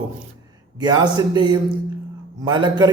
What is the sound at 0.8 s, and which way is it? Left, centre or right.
A man's voice, centre.